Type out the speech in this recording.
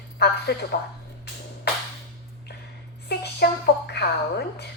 박수 두 번. 섹션 4 카운트.